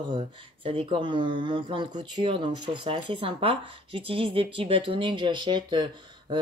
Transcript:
Ça décore mon plan de couture, donc je trouve ça assez sympa. J'utilise des petits bâtonnets que j'achète.